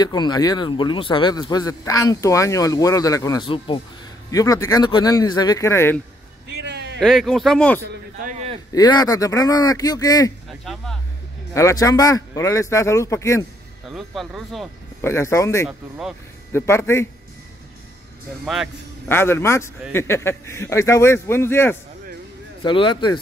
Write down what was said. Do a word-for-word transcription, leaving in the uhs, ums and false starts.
Con, ayer volvimos a ver después de tanto año al güero de la Conasupo. Yo platicando con él ni sabía que era él. ¡Tigre! ¡Ey! ¿Cómo estamos? Mira, ¿tan temprano andan aquí o qué? A la chamba. ¿A la chamba? Órale está, saludos para quién. Saludos para el ruso. ¿Hasta dónde? A Turlock. ¿De parte? Del Max. Ah, del Max. Ahí está, pues. Buenos días. Dale, buenos días. Saludates.